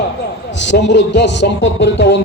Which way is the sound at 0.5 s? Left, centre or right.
Left.